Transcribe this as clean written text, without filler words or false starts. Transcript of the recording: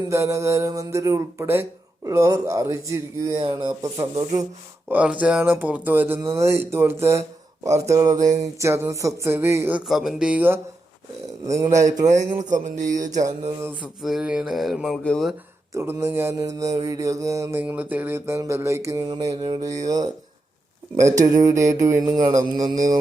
ധനകാര്യമന്ത്രി ഉൾപ്പെടെ ഉള്ളവർ അറിയിച്ചിരിക്കുകയാണ്. അപ്പോൾ സന്തോഷ വാർത്തയാണ് പുറത്തു വരുന്നത്. ഇതുപോലത്തെ വാർത്തകൾ അറിയാൻ ചാനൽ സബ്സ്ക്രൈബ് ചെയ്യുക, കമൻറ്റ് ചെയ്യുക, നിങ്ങളുടെ അഭിപ്രായങ്ങൾ കമൻറ്റ് ചെയ്യുക. ചാനൽ സബ്സ്ക്രൈബ് ചെയ്യണ കാര്യം മറക്കരുത്. തുടർന്ന് ഞാനിടുന്ന വീഡിയോ നിങ്ങളെ തേടിയെത്താൻ ബെൽ ഐക്കൺ നിങ്ങളെ എനേബിൾ ചെയ്യുക. മറ്റൊരു വീഡിയോ ആയിട്ട് വീണ്ടും കാണാം. നന്ദി.